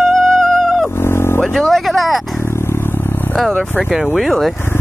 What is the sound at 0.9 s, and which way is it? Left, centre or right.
Vehicle, left.